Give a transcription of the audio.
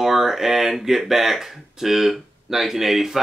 And get back to 1985.